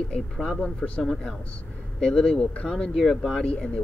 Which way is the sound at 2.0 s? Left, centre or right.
Centre.